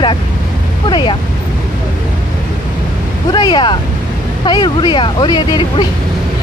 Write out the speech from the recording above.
Bırak. Buraya. Buraya. Hayır buraya. Oraya değil buraya.